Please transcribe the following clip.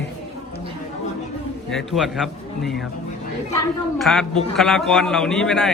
ยายทวดครับนี่ครับ ขาดบุคลากรเหล่านี้ไม่ได้